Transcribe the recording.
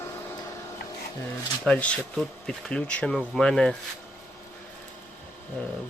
Далі тут підключено в мене.